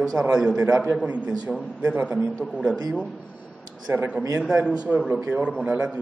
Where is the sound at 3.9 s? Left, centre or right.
Right.